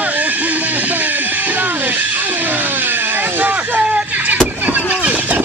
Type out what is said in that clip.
Get on it!